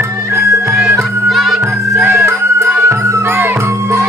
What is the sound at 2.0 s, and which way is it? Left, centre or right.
Music, right.